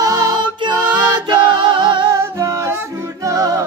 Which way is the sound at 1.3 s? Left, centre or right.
Right.